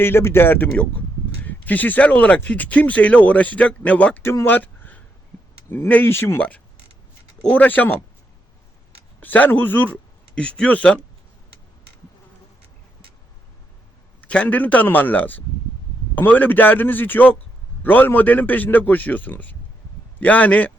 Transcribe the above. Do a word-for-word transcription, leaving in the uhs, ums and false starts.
Ile bir derdim yok. Kişisel olarak hiç kimseyle uğraşacak ne vaktim var, ne işim var. Uğraşamam. Sen huzur istiyorsan kendini tanıman lazım. Ama öyle bir derdiniz hiç yok. Rol modelin peşinde koşuyorsunuz. Yani.